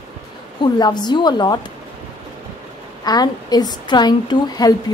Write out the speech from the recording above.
who loves you a lot and is trying to help you.